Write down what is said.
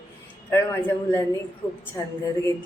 कारण माझ्या मुलांनी खूप छान घर घेतलं.